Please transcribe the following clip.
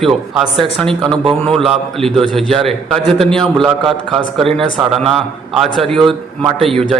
આ શૈક્ષણિક અનુભવનો લાભ લીધો છે, જ્યારે તાજેતરની આ મુલાકાત ખાસ કરીને શાળાના આચાર્યો માટે યોજાઈ.